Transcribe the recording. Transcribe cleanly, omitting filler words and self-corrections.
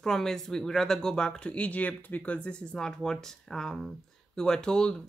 Promised. We rather go back to Egypt because this is not what we were told.